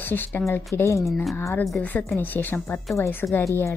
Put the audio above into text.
അവശിഷ്ടങ്ങൾക്കിടയിൽ നിന്ന് 6 ദിവസത്തിന് ശേഷം 10 വയസ്സുകാരിയെ.